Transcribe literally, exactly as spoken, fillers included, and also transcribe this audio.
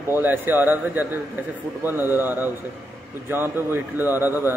Ball ऐसे आ रहा था जैसे जैसे फुटबॉल नज़र आ रहा है उसे, तो जहाँ पे वो हिट लगा रहा था।